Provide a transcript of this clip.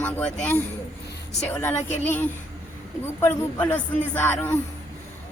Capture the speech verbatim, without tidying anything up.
పోతే చెవులకెళ్ళి గుప్పలు గుప్పలు వస్తుంది సారు.